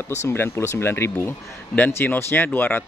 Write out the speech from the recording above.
299.000 dan chinosnya